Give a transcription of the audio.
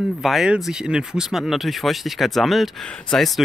Weil sich in den Fußmatten natürlich Feuchtigkeit sammelt, sei es durch